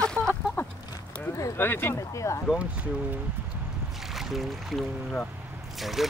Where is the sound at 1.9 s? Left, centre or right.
Left.